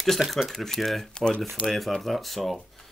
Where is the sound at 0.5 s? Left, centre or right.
Centre.